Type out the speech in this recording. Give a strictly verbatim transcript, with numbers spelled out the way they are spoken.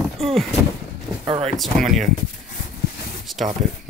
All right, so I'm gonna need to stop it.